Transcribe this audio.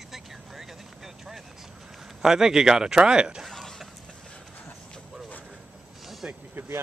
You think here, Craig? I think you gotta try this. I think you got to try it. I think you could be.